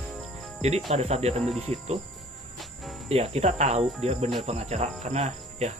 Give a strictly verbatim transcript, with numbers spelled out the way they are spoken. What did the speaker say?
Jadi pada saat dia tampil di situ, ya kita tahu dia benar pengacara karena ya.